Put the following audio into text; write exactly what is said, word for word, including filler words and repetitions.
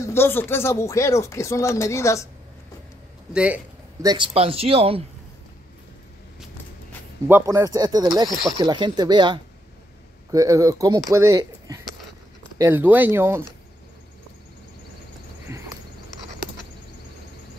Dos o tres agujeros que son las medidas de, de expansión. Voy a poner este, este de lejos para que la gente vea cómo puede el dueño.